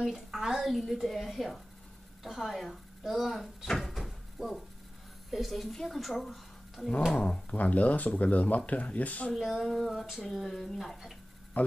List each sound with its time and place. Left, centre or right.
0.0 s speech: centre
3.8 s door: centre
5.3 s speech: centre
7.5 s speech: left
9.3 s speech: centre
11.6 s speech: left